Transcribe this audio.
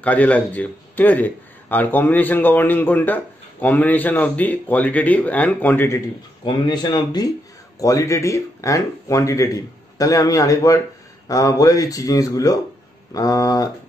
কাজে লাগছে, ঠিক আছে? আর কম্বিনেশন গভর্নিং কোনটা? Combination of the qualitative and quantitative, combination of the qualitative and quantitative. তাহলে আমি আরেকবার বলে দিচ্ছি জিনিসগুলো।